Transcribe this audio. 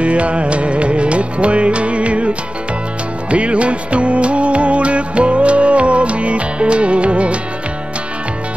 Jeg et brev? Vil hun stole på mit ord?